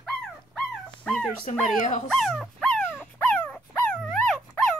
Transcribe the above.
Neither somebody else.